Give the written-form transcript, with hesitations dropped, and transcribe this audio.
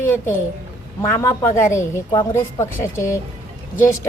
येथे मामा पगारे हे काँग्रेस पक्षाचे ज्येष्ठ.